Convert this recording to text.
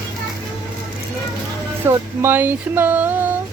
สดใหม่เสมอ